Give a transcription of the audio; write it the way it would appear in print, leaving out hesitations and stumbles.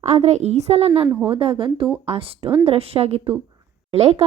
ಆದರೆ ಈ ಸಲ ನಾನು ಹೋದಾಗಂತೂ ಅಷ್ಟೊಂದು ರಶ್ ಆಗಿತ್ತು. ಹಳೆ.